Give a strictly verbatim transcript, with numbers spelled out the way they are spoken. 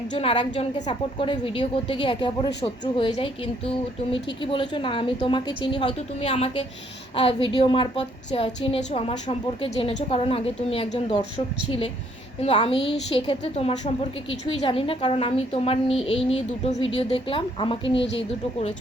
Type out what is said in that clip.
একজন আরেকজনকে সাপোর্ট করে ভিডিও করতে গিয়ে একে অপরের শত্রু হয়ে যায়। কিন্তু তুমি ঠিকই বলেছো, না আমি তোমাকে চিনি, হয়তো তুমি আমাকে ভিডিও মারফত চিনেছো, আমার সম্পর্কে জেনেছো, কারণ আগে তুমি একজন দর্শক ছিলে। কিন্তু আমি সেক্ষেত্রে তোমার সম্পর্কে কিছুই জানি না, কারণ আমি তোমার নিয়ে এই নিয়ে দুটো ভিডিও দেখলাম, আমাকে নিয়ে যেই দুটো করেছো।